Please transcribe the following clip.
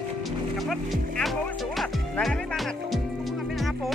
ការពិតអាប៉ូស្រួល ហ្នឹង ហើយបានអាទូកទូកអត់មានអាប៉ូ។